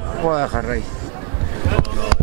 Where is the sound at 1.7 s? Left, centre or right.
Centre.